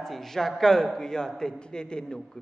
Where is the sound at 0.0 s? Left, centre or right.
Centre.